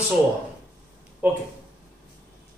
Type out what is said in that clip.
So on. Okay.